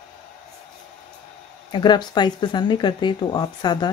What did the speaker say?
अगर आप स्पाइस पसंद नहीं करते तो आप सादा।